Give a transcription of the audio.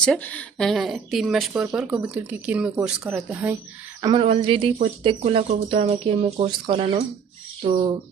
3 মাস পর পর কবুতরকে কৃমি কোর্স করাতে হয়। আমার অলরেডি প্রত্যেকগুলা কবুতর আমার কৃমি কোর্স করানো। তো।